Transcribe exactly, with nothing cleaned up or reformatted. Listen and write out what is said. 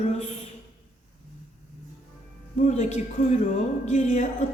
Buradaki kuyruğu geriye.